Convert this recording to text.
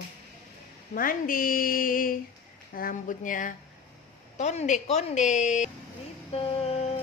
Mandi, rambutnya tonde konde gitu.